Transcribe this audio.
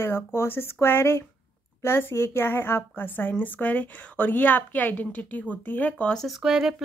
Cos square A plus ये क्या है आपका साइन स्क्वायर ए, और ये आपकी आइडेंटिटी होती है cos square A।